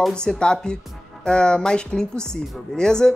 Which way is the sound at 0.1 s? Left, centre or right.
Centre.